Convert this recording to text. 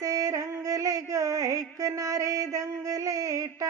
रंगले ग, ऐकणारे दंगले.